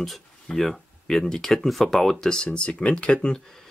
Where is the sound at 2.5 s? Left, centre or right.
Left.